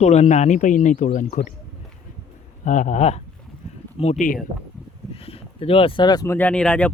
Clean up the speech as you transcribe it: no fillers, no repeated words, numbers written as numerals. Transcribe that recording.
તોડવાની, નાની પછી નહીં તોડવાની ખોટી. હા, મોટી હે. જો સરસ મજાની રાજા.